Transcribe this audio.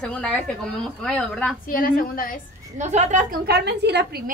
Segunda vez que comemos con ellos, ¿verdad? Sí, es la segunda vez. Nosotras con Carmen sí la primera.